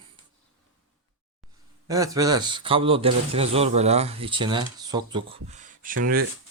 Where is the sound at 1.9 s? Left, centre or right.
Centre.